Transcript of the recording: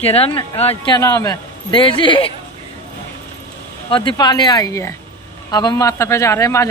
किरण, क्या नाम है, डेजी और दीपाली आई है। अब हम माता पे जा रहे हैं।